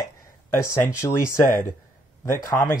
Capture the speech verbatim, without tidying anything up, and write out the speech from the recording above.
Essentially said that comics